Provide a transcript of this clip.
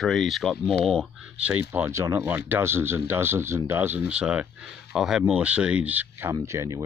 Tree's got more seed pods on it, like dozens and dozens and dozens, so I'll have more seeds come January.